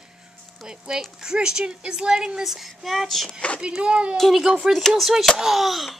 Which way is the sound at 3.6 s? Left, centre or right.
Centre.